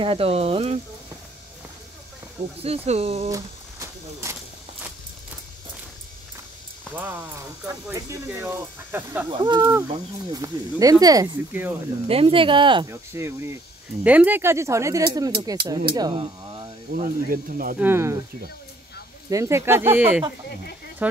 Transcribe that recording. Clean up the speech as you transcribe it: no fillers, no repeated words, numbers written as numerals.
하던 옥수수. 와, 눈 감고 있을게요. 이거 완전 방송이야, 그지? 냄새. 있을게요. 냄새가 역시 우리 냄새까지 전해드렸으면 좋겠어요. 그죠? 오늘 이벤트는 아주 너무 멋지다. 냄새까지.